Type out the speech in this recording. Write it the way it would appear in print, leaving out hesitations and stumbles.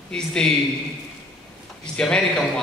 Is the American one.